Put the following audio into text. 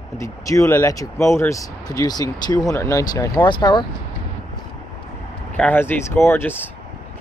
And the dual electric motors producing 299 horsepower. Car has these gorgeous